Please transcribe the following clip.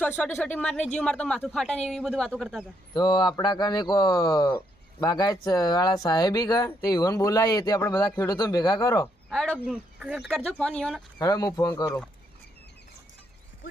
છોટી છોટી મારને જીવ મારતો માથું ફાટે ને એવી બધું વાતો કરતા હતા. તો આપણા કને કો બાગાયત વાળા સાહેબી કે તે ઈવન બોલાવીએ, તે આપણે બધા ખેડૂતો ભેગા કરો. આડો કરજો ફોન ઈયોને. હવે હું ફોન કરું.